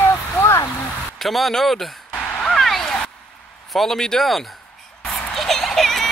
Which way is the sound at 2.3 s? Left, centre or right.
Centre.